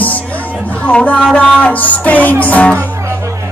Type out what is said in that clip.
And hold out I speaks.